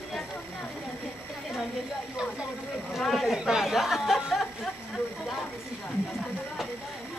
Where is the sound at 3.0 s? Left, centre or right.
Centre.